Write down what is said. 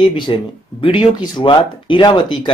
के विषय में। वीडियो की शुरुआत इरावती का।